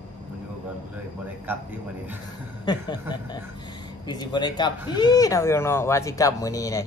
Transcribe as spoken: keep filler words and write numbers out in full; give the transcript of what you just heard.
มันอยู่ก็เลยบ่ได้กลับที่มื้อนี้ คือสิบ่ได้กลับพี่นะพี่น้องเนาะว่าสิกลับมื้อนี้เนี่ย